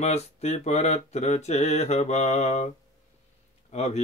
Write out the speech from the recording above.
अस्ति परत्र चेह वा।